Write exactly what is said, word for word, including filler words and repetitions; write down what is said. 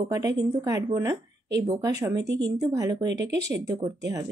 বোকাটা কিন্তু কাটবো না, এই বোকা সমেতই কিন্তু ভালো করে এটাকে সেদ্ধ করতে হবে।